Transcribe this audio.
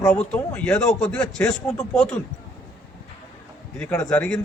ప్రభుత్వం ఏదో కొద్దిగా చేసుకుంటూ పోతుంది. ఇది ఇక్కడ జరిగింది.